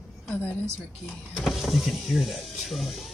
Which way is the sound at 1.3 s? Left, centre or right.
Centre.